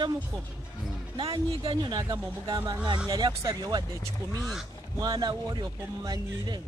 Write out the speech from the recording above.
Muko n'anyiiga nnyo n'agamba, omugamba ng'ani yali akusabye owadde 100, mwana wo olyoka omumanyiire.